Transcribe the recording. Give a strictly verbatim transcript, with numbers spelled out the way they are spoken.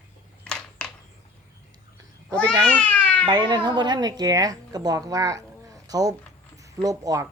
บ่เป็นหยังใบนั้นเขาบ่ทันได้แก่ก็บอกว่าเขา ลบออก